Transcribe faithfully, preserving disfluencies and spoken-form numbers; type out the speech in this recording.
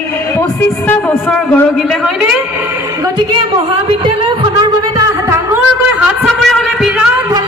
পঁচিছটা বছৰ গৰকিলে, হয়নে? গতিকে মহাবিদ্যালয়খনৰ বাবে এটা ডাঙৰকৈ হাত চাপৰি হ'লে বিৰাট ভাল।